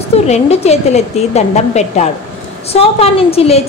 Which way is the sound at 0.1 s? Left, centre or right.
Left.